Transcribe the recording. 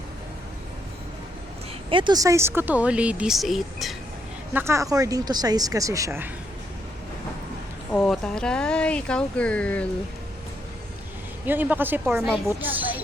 Ito size ko to, oh, ladies 8. Naka-according to size kasi siya. Oh, taray, cowgirl. Yung iba kasi forma boots.